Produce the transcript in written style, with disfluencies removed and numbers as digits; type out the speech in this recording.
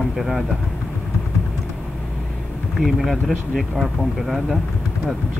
Pomperada. Email address jackrpomperada@